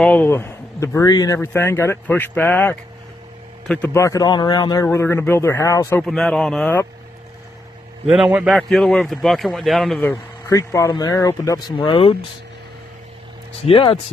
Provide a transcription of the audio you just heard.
All the debris and everything, got it pushed back. Took the bucket on around there where they're going to build their house, opened that on up. Then I went back the other way with the bucket, went down into the creek bottom there, opened up some roads. So yeah, it's